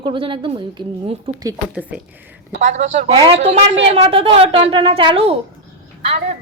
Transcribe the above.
করবো যেন একদম মুখ টুক ঠিক করতেছে। 5 বছর। হ্যাঁ, তোমার মেয়ের মতো তো টনটনা চালু। আরে।